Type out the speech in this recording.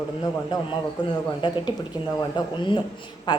തൊടുന്നത് കൊണ്ടോ ഉമ്മ വെക്കുന്നത് കൊണ്ടോ കെട്ടിപ്പിടിക്കുന്നത് കൊണ്ടോ ഒന്നും.